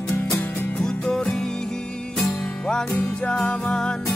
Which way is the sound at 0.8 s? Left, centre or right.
Centre.